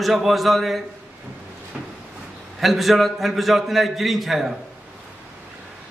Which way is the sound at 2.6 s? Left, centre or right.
Centre.